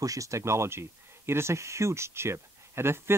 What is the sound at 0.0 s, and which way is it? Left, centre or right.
Speech, right.